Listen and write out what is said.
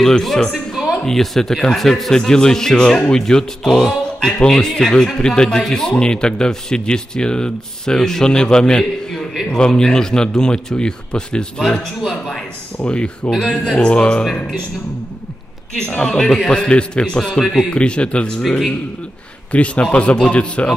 Все. И если эта концепция делающего уйдет, то и полностью вы предадитесь мне, и тогда все действия, совершенные вами, вам не нужно думать о их последствиях, об их последствиях, поскольку Кришна позаботится.